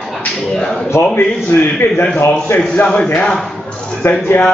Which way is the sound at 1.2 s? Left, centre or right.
Left.